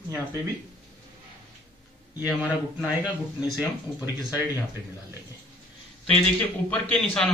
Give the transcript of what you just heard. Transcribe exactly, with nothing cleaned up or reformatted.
यहाँ पे भी ये हमारा घुटना आएगा, घुटने से हम ऊपर की साइड यहाँ पे मिला लेंगे। तो ये देखिए ऊपर के निशान।